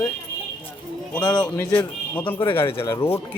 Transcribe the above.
ওনারা নিজের মতন করে গাড়ি চালায়। রোড কি।